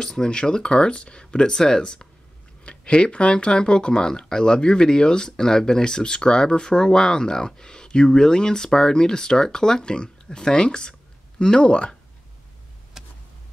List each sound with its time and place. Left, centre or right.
0.0 s speech: centre
13.0 s vehicle: centre